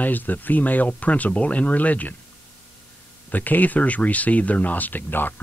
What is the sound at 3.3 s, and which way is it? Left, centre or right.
Speech, left.